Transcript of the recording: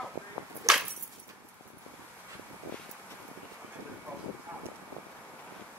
Across the top.